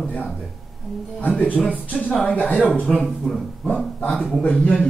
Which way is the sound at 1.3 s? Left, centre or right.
Left.